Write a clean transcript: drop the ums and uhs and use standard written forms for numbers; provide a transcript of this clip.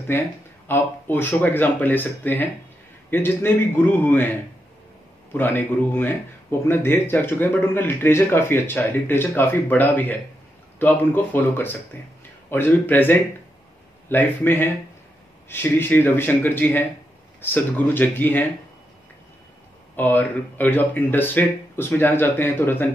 सकते हैं, आप ओशो का एग्जाम्पल ले सकते हैं, या जितने भी गुरु हुए हैं, पुराने गुरु हुए हैं, वो अपना देह त्याग चुके हैं, बट उनका लिटरेचर काफ़ी अच्छा है, लिटरेचर काफ़ी बड़ा भी है, तो आप उनको फॉलो कर सकते हैं। और जब भी प्रेजेंट लाइफ में हैं, श्री श्री रविशंकर जी हैं, सदगुरु जग्गी हैं, और अगर जो आप इंडस्ट्री उसमें जाना चाहते हैं तो रतन।